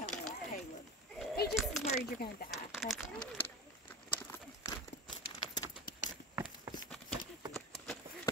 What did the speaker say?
Caleb. He just is worried you're going to die. That's all.